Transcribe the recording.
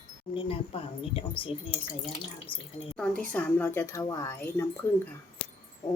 นี่น้ำเปล่านิดอมสีคะเนสายามาอมสีคะเนตอนที่3เราจะถวายน้ำผึ้งค่ะ